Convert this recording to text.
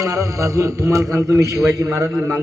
महाराज बाजून तुम्हाला सांगतो मी, शिवाजी महाराज.